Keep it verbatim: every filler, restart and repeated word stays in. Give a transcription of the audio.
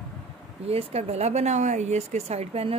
ये इसका गला बना हुआ है, ये इसके साइड पैनल।